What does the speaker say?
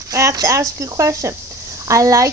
I have to ask you a question. I like.